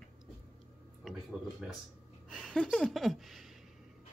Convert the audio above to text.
I'm making a little bit of a mess.